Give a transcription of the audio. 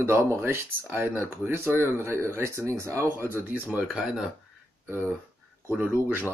Und da haben wir rechts eine Registerlegung, rechts und links auch, also diesmal keine chronologischen.